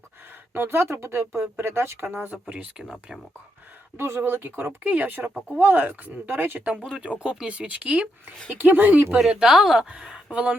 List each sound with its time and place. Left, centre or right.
0.5 s speech: right
2.5 s speech: right
3.9 s speech: right
7.2 s speech: centre
9.3 s speech: centre
10.0 s a sound: centre
10.3 s speech: centre